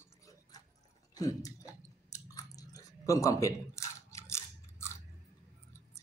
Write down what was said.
เพิ่มความเผ็ด